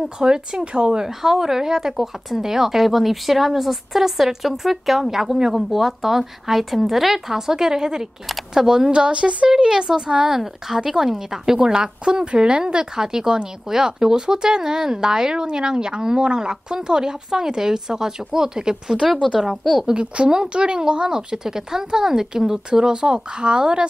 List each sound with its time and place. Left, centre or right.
0.2 s speech: right
1.0 s speech: centre
8.9 s speech: right
10.4 s speech: centre; by 12.8 s right
12.9 s speech: centre
19.5 s a woman's voice: centre
19.9 s speech: right